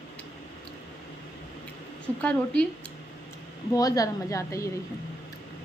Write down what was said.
सूखा रोटी बहुत ज़्यादा मज़ा आता है। ये देखिए।